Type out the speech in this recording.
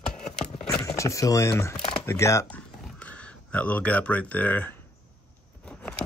To fill in the gap, that little gap right there.